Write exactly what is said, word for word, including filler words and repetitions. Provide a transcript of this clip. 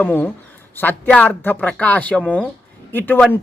సత్యార్థ ప్రకాశము ఇటువంటి.